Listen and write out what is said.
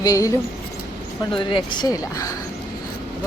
വെയിലും കൊണ്ടൊരു രക്ഷയില്ല. അപ്പോൾ.